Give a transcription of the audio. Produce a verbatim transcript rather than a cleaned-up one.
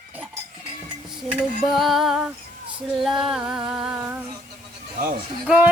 Sino ba sila? Wow. Go.